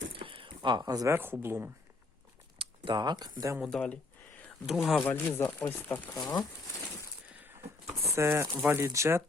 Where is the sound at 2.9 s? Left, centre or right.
Right.